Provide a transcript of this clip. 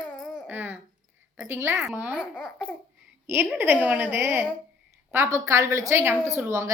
ஆ, பார்த்தீங்களா? என்னடி தங்க பண்ணுது? பாப்பாக்கு கால் வலிச்சா இங்கே அமுத்த சொல்லுவாங்க.